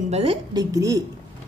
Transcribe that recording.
80 degree.